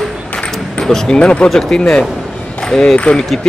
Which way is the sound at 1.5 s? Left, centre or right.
Centre.